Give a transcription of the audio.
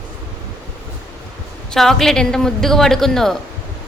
Chocolate ఎంత ముద్దుగా పడుకుందో.